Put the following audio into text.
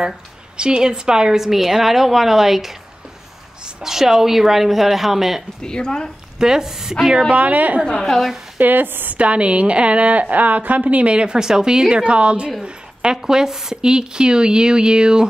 She inspires me, and I don't want to like show you riding without a helmet. The ear bonnet? This ear bonnet is stunning, and a company made it for Sophie. They're called Equus, E-Q-U-U.